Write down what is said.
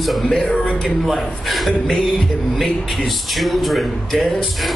American life that made him make his children dance.